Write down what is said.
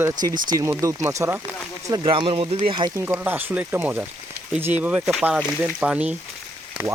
যাচ্ছে বৃষ্টির মধ্যে উৎমাছড়া। আসলে গ্রামের মধ্যে দিয়ে হাইকিং করাটা আসলে একটা মজার। এই যে এইভাবে একটা পাড়া দিবেন, পানি।